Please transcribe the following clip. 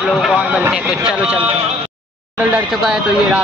लोगों को वहाँ मिलते हैं, तो चलो चलते हैं। पेट्रोल डर चुका है तो ये रहा।